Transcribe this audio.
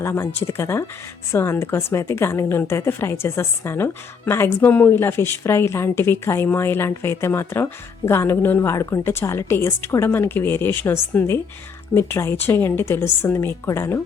మంచిది కదా. సో అందుకోసం అయితే గానుగ నూనెతో అయితే ఫ్రై చేసేస్తున్నాను. మ్యాక్సిమము ఇలా ఫిష్ ఫ్రై ఇలాంటివి, కైమా ఇలాంటివి అయితే మాత్రం గానుగ నూనె వాడుకుంటే చాలా టేస్ట్ కూడా మనకి వేరియేషన్ వస్తుంది. మీరు ట్రై చేయండి, తెలుస్తుంది మీకు కూడాను.